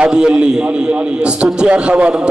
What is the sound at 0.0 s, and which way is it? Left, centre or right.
A man's voice, centre.